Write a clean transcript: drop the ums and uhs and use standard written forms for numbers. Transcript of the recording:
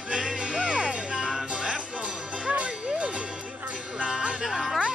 Hey. How are you? I'm doing great.